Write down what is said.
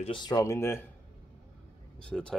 You just throw them in there. You see the tail.